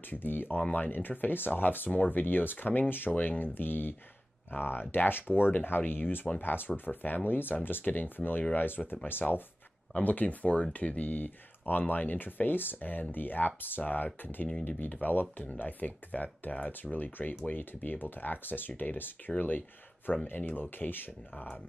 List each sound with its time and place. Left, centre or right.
0.1 s speech: left
10.0 s speech: left